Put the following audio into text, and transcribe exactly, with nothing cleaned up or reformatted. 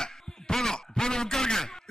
போதும் போதும், உட்காருங்க.